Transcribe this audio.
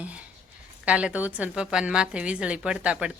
કાલે તો ઉત્સન પપ્પાને માથે વીજળી પડતા પડતા.